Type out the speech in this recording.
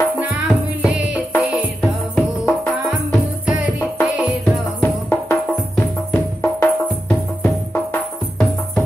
नाम लेते रहो, काम करते रहो।